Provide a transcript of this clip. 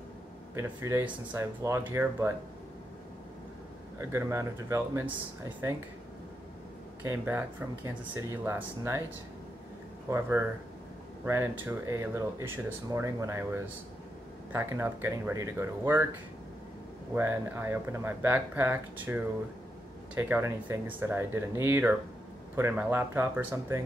Been a few days since I vlogged here, but a good amount of developments, I think. Came back from Kansas City last night. However, ran into a little issue this morning when I was packing up, getting ready to go to work. When I opened up my backpack to take out any things that I didn't need or put in my laptop or something.